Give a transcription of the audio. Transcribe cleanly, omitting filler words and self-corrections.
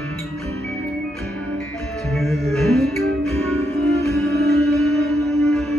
Do you love me?